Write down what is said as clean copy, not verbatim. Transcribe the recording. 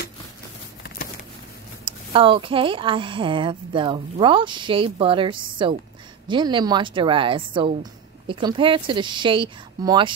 Okay, I have the Raw Shea Butter Soap, gently moisturized. So it compared to the Shea